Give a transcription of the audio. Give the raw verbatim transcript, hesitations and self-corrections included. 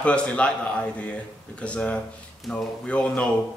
Personally like that idea because uh, you know, we all know.